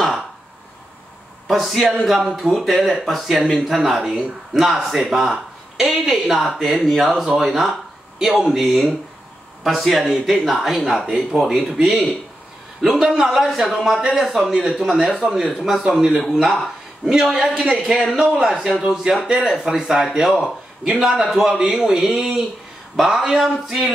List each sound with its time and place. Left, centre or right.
1.5 s speech: centre
10.0 s speech: centre